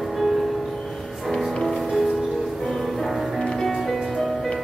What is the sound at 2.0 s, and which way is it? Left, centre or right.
Music, centre.